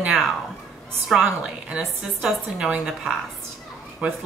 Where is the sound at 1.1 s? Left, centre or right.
Centre.